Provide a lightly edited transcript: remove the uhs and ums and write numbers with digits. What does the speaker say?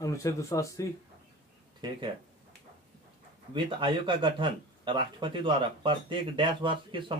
अनुच्छेद 280। ठीक है। वित्त आयोग का गठन राष्ट्रपति द्वारा प्रत्येक डैश वर्ष की।